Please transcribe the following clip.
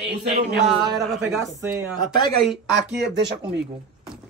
O celular, ela vai pegar a senha. Ah, pega aí, aqui deixa comigo.